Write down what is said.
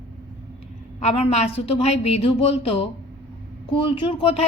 আমার মাসতুতো ভাই বেধু বলতো, কুলচুর কোথায়?